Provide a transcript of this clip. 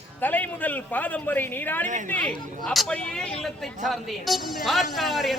தலை முதல் பாதம் வரை நீராடிவிட்டு அப்படியே இல்லத்தை சார்ந்தேன். பார்த்தார்.